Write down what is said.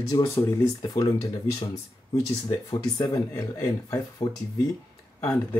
LG also released the following televisions, which is the 47LN540V and the